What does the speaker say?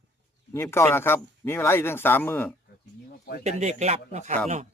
29นะครับ มีเวลาอีกตั้ง3 มื้อ เป็นเด็กลับเนาะครับเนาะ